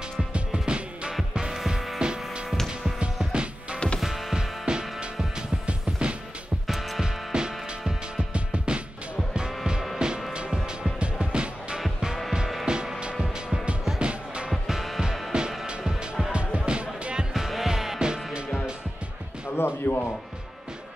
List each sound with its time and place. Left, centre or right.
0.3 s music: right
1.3 s music: centre
2.0 s music: centre
4.0 s music: centre; by 8.8 s right
9.9 s music: centre
13.9 s music: right
14.7 s music: centre
15.3 s music: right
17.3 s music: centre
17.9 s music: right
19.5 s music: left